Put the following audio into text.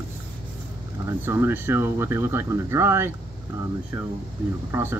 And so I'm going to show what they look like when they're dry, and show the process.